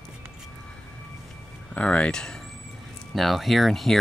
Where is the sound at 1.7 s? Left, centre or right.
Centre.